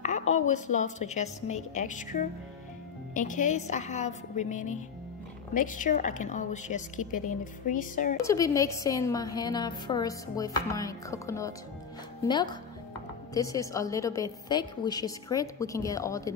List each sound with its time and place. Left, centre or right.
0.3 s a woman's voice: centre
8.2 s a woman's voice: centre